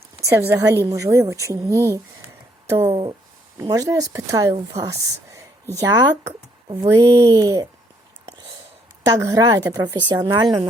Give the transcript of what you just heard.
Це взагалі можливо чи ні? То можна я спитаю вас, як ви так граєте професіонально?